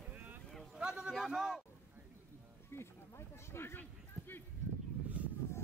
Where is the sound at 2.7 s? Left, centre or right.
Left.